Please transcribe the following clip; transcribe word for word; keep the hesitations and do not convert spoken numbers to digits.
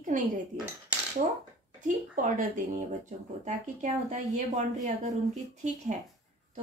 नहीं रहती है। तो थिक पाउडर देनी है बच्चों को, ताकि क्या होता है, ये बाउंड्री अगर उनकी थिक है। तो।